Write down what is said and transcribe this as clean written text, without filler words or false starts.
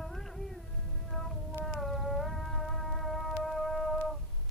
إلا الله.